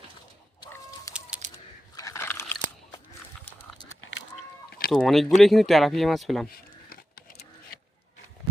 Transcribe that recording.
তো অনেকগুলোই কিন্তু তেলাপিয়া মাছ পেলাম।